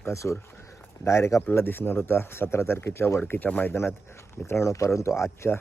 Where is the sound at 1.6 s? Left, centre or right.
Left.